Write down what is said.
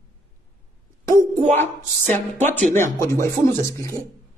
Pourquoi toi tu es né en Côte d'Ivoire, il faut nous expliquer.